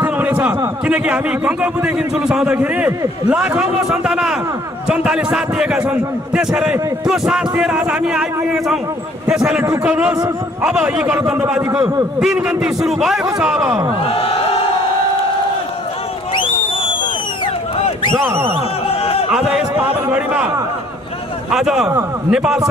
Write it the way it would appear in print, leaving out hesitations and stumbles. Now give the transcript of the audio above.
हुनेछ, किनकि हामी गङ्गापुरदेखि जुलुस आउँदाखेरि लाखौँको सङ्ख्यामा जनताले साथ दिएका छन्। त्यसकारण त्यो साथ दिएर आज हामी आइपुगेका छौँ। त्यसकारण ढुक्काउनुहोस्, अब यी गणतन्त्रवादीको दिन गन्ती सुरु भएको छ। अब र आज यस पावन घडीमा आज नेपाल।